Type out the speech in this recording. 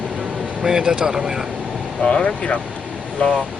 ไม่งั้นจะจอดทำไมล่ะ อ๋อไม่ผิดหรอกรอ